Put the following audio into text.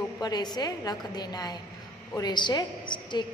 ऊपर ऐसे रख देना है और ऐसे स्टिक।